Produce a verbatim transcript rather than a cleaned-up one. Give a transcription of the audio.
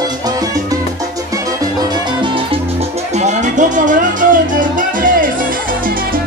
Para mi compa Brandon Hernández.